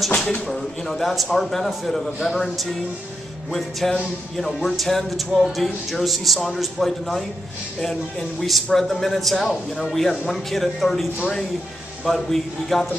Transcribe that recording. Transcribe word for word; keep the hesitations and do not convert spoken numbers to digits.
Deeper. You know, that's our benefit of a veteran team with ten, you know, we're ten to twelve deep. Josie Saunders played tonight, and, and we spread the minutes out. You know, we had one kid at thirty-three, but we, we got the